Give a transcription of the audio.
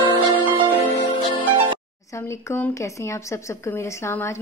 अस्सलाम वालेकुम, कैसे हैं आप सब? सबको मेरे सलाम। आज।